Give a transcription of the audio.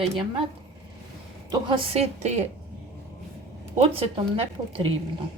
Є мед, то гасити оцетом не потрібно.